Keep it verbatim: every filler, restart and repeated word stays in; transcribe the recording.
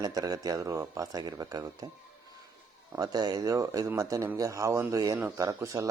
ತರಗತಿ ಆದರೂ ಪಾಸಾಗಿರಬೇಕಾಗುತ್ತೆ. ಮತ್ತು ಇದು ಇದು ಮತ್ತು ನಿಮಗೆ ಆ ಒಂದು ಏನು ಕರಕುಶಲ.